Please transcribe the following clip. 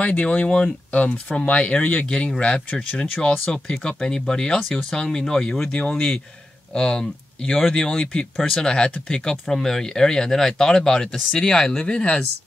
I the only one from my area getting raptured? Shouldn't you also pick up anybody else? He was telling me, no, you were the only, you're the only person I had to pick up from my area. And then I thought about it. The city I live in has